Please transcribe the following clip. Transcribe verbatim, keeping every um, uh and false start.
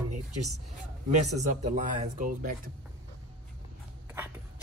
It just messes up the lines, goes back to.